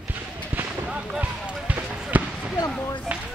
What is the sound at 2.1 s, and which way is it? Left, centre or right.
Basketball bounce, right.